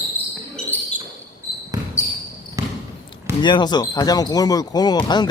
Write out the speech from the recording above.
김재현 선수 다시 한번 공을 몰고 가는데.